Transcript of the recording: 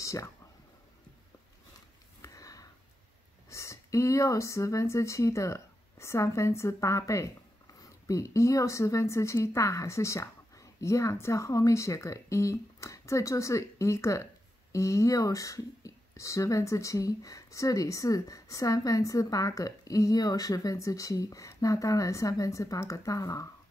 小。1又7/10的8/3倍，比1又7/10大还是小？一样，在后面写个1，这就是一个1又7/10，这里是8/3个1又7/10，那当然8/3个大了。